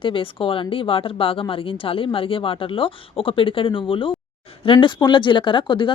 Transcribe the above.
వేసుకోవాలండి. ఈ వాటర్ బాగా మరిగించాలి. మరిగే వాటర్లో ఒక పిడికెడు నువ్వులు, 2 స్పూన్ల జీలకర్ర, కొద్దిగా.